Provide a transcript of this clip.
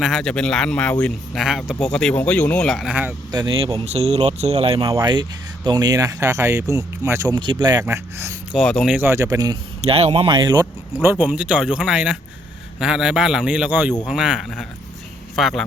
นะฮะจะเป็นร้านมาวินนะฮะแต่ปกติผมก็อยู่นู่นแหละนะฮะแต่นี้ผมซื้อรถซื้ออะไรมาไว้ตรงนี้นะถ้าใครเพิ่งมาชมคลิปแรกนะ ก็ตรงนี้ก็จะเป็นย้ายออกมาใหม่รถผมจะจอดอยู่ข้างในนะ ฮะในบ้านหลังนี้แล้วก็อยู่ข้างหน้านะฮะ ฝากหลัง